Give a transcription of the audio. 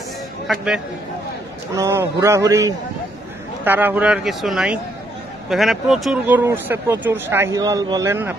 থাকবে, কোনো হুড়াহুড়ি তাড়াহুড়ার কিছু নাই। এখানে প্রচুর গরু উঠছে, প্রচুর শাহিওয়াল বলেন।